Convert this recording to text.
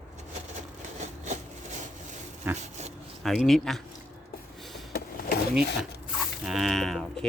อ่ะ เอาอีกนิดอ่ะ เอาอีกนิดอ่ะ โอเค